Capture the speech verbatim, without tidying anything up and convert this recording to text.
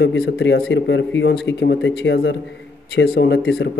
चौबीस सौ तिरासी रुपये और फी औंस की कीमत है छः हज़ार छः सौ उनतीस रुपये।